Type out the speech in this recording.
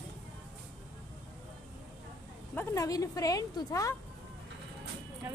बघ नवीन फ्रेंड तुझा.